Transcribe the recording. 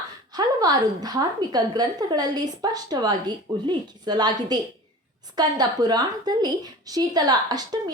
ಹಲವಾರು ಧಾರ್ಮಿಕ ಗ್ರಂಥಗಳಲ್ಲಿ ಸ್ಪಷ್ಟವಾಗಿ ಉಲ್ಲೇಖಿಸಲಾಗಿದೆ. ಸ್ಕಂದ ಪುರಾಣದಲ್ಲಿ ಶೀತಲ ಅಷ್ಟಮಿ.